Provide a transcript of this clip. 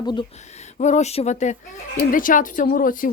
Буду вирощувати індичат в цьому році.